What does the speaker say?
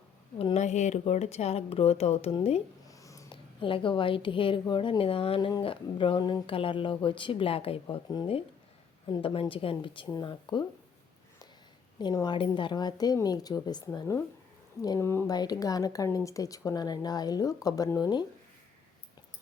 ఉన్న హెయిర్ కూడా చాలా గ్రోత్ అవుతుంది. అలాగే వైట్ హెయిర్ కూడా నిదానంగా బ్రౌన్ కలర్లోకి వచ్చి బ్లాక్ అయిపోతుంది. అంత మంచిగా అనిపించింది నాకు. నేను వాడిన తర్వాతే మీకు చూపిస్తున్నాను. నేను బయట గానకాడ నుంచి తెచ్చుకున్నానండి ఆయిల్, కొబ్బరి నూనె.